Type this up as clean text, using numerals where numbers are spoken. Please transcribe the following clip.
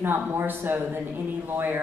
Not more so than any lawyer.